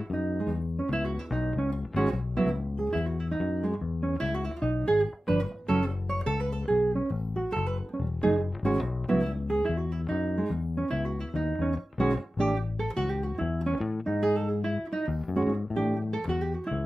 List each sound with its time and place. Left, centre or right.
0.1 s guitar: centre
0.9 s music: centre
2.9 s guitar: centre
5.0 s music: centre
10.8 s guitar: centre
12.0 s music: centre
14.0 s guitar: centre